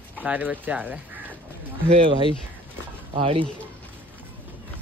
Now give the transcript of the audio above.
सारे बच्चे आ गए। हे भाई पहाड़ी।